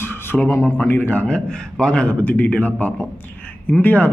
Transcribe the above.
சுலபமாக பண்ணியிருக்காங்க. வாங்க அதை பற்றி டீட்டெயிலாக பார்ப்போம். இந்தியா.